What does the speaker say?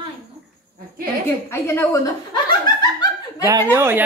¿Qué? ¿Qué? Ahí tiene uno. Ya vio, ya.